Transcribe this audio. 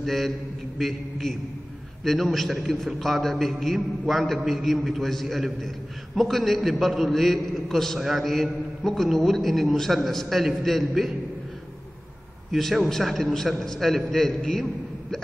د ب ج، لأنهم مشتركين في القاعدة ب ج، وعندك ب ج بتوازي أ د. ممكن نقلب برضو للقصة، يعني إيه؟ ممكن نقول إن المثلث أ د ب يساوي مساحة المثلث أ د ج.